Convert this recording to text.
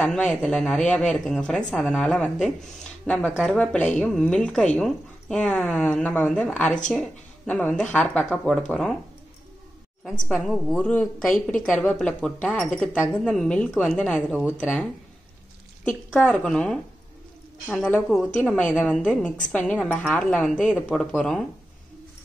தன்மை இதில் நிறையாவே இருக்குங்க ஃப்ரெண்ட்ஸ். அதனால் வந்து நம்ம கருவேப்பிலையும் மில்கையும் நம்ம வந்து அரைச்சி நம்ம வந்து ஹேர் பேக்காக போட போகிறோம். ஃப்ரெண்ட்ஸ் பாருங்கள், ஒரு கைப்பிடி கருவேப்பிலை போட்டால் அதுக்கு தகுந்த மில்க் வந்து நான் இதில் ஊற்றுறேன். திக்காக இருக்கணும், அந்தளவுக்கு ஊற்றி நம்ம இதை வந்து மிக்ஸ் பண்ணி நம்ம ஹேரில் வந்து இதை போட போகிறோம்.